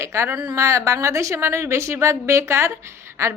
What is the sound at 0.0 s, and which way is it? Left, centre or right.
A woman's voice, right.